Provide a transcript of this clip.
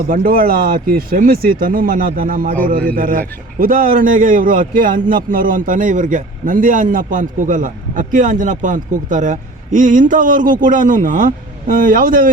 ಬಂಡವಾಳ ಹಾಕಿ ಶ್ರಮಿಸಿ ತನುಮನ ಧನ ಮಾಡಿರೋರಿದ್ದಾರೆ. ಉದಾಹರಣೆಗೆ ಇವರು ಅಕ್ಕಿ ಆಂಜನಪ್ಪನವರು ಅಂತಾನೆ ಇವ್ರಿಗೆ ನಂದಿ ಆಂಜನಪ್ಪ ಅಂತ ಕೂಗಲ್ಲ, ಅಕ್ಕಿ ಆಂಜನಪ್ಪ ಅಂತ ಕೂಗ್ತಾರೆ. ಇಂಥವ್ರಿಗೂ ಕೂಡ ಯಾವುದೇ.